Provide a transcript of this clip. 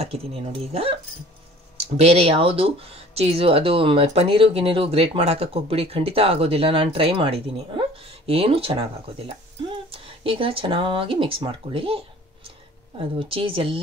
ಹಾಕಿದ್ದೀನಿ ನೋಡಿ. ಈಗ ಬೇರೆ ಯಾವುದು ಚೀಸು ಅದು ಪನ್ನೀರು ಗಿನ್ನೀರು ಗ್ರೇಟ್ ಮಾಡಿ ಹಾಕಕ್ಕೆ ಹೋಗ್ಬಿಡಿ, ಖಂಡಿತ ಆಗೋದಿಲ್ಲ. ನಾನು ಟ್ರೈ ಮಾಡಿದ್ದೀನಿ, ಏನೂ ಚೆನ್ನಾಗಾಗೋದಿಲ್ಲ. ಈಗ ಚೆನ್ನಾಗಿ ಮಿಕ್ಸ್ ಮಾಡ್ಕೊಳ್ಳಿ. ಅದು ಚೀಸ್ ಎಲ್ಲ.